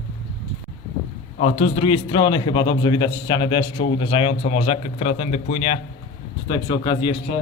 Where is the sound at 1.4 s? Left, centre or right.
Left.